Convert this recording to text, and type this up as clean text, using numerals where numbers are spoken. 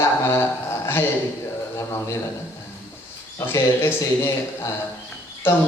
มาให้อีกทำนองนี้แหละนะ โอเคแท็กซี่นี่ ต้อง